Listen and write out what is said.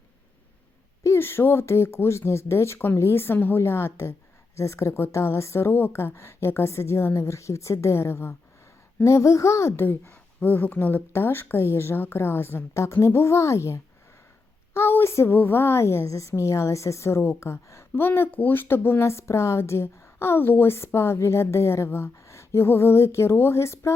Пішов твій кущ з гніздечком лісом гуляти, заскрекотала сорока, яка сиділа на верхівці дерева. Не вигадуй, вигукнули пташка і їжак разом. Так не буває. А ось і буває, засміялася сорока, бо не кущ то був насправді, а лось спав біля дерева. Його великі роги справді.